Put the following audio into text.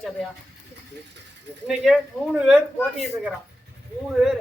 இன்னைக்கு 3 பேர் போட்டிட்டு இருக்கிறோம். 3 பேர்.